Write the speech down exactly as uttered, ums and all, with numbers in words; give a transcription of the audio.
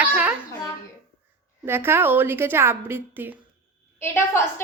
দেখা দেখা, ও লিখেছে আবৃত্তি। এটা ফার্স্ট।